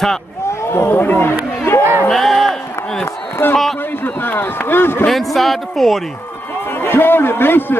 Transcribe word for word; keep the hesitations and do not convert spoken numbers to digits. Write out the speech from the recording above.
Top. Man, and it's caught inside the forty. Jordan Mason.